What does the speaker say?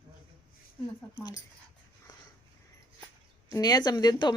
ಇನ್ನೊಂದ್ ಸ್ವಲ್ಪ ಮಾಡಿ. ನೇಜಮ್ದೇನು.